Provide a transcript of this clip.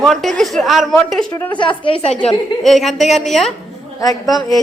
মন্টির আর মন্টির student আছে আজকে এই চারজন, এইখান থেকে নিয়ে একদম এই।